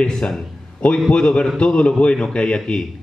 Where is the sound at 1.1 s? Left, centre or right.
Left.